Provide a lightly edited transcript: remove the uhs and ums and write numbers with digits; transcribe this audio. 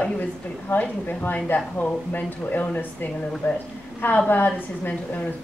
He was hiding behind that whole mental illness thing a little bit. How bad is his mental illness?